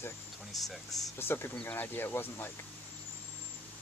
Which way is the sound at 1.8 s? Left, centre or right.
Left.